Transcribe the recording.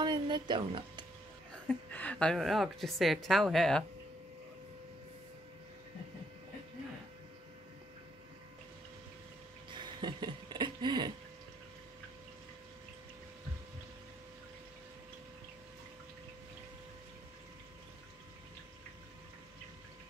In the donut. I don't know, I could just see a towel here.